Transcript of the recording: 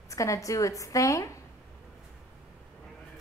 It's gonna do its thing.